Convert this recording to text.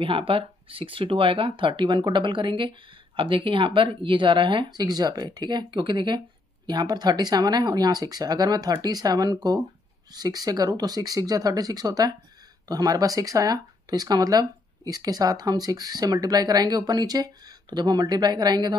यहाँ पर 62 आएगा, 31 को डबल करेंगे। अब देखिए यहाँ पर ये जा रहा है 6 जा पे, ठीक है, क्योंकि देखिए यहाँ पर 37 है और यहाँ 6 है। अगर मैं 37 को 6 से करूँ तो 6 6 जा 36 होता है, तो हमारे पास 6 आया, तो इसका मतलब इसके साथ हम 6 से मल्टीप्लाई कराएंगे ऊपर नीचे, तो जब हम मल्टीप्लाई कराएंगे तो।